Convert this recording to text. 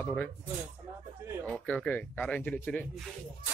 Oke, karek yang cilik-cilik.